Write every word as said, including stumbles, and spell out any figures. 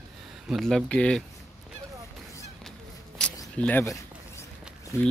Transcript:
मतलब कि लेवल।